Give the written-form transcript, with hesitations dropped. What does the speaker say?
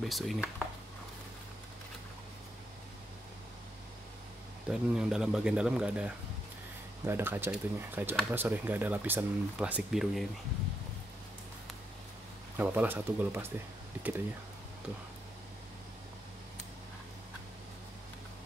Besu ini. Dan yang dalam bagian dalam nggak ada kaca itunya, kaca apa sorry, nggak ada lapisan plastik birunya ini. Nggak apa-apa lah, satu gue lepas deh, dikit aja tuh.